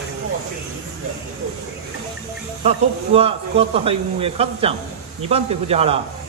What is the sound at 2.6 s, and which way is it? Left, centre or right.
Speech, centre.